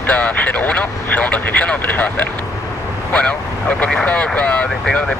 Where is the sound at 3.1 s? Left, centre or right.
Centre.